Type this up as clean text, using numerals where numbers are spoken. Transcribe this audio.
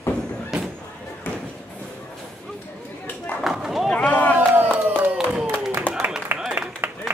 Oh, that was nice.